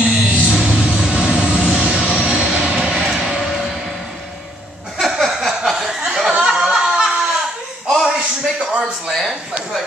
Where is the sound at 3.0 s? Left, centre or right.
Centre.